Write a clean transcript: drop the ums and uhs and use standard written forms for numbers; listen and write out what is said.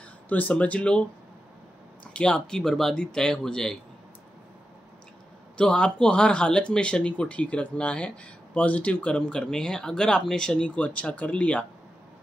तो समझ लो कि आपकी बर्बादी तय हो जाएगी। तो आपको हर हालत में शनि को ठीक रखना है, पॉजिटिव कर्म करने हैं। अगर आपने शनि को अच्छा कर लिया।